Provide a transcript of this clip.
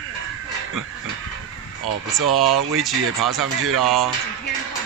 哦，不错哦，威奇也爬上去了哦。